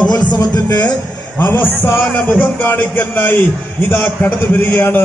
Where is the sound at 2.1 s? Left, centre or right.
Left.